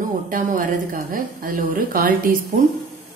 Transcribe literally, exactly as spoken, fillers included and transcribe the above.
ஒட்டாமல் வர்றதுக்காக அதில் ஒரு கால் டீஸ்பூன்.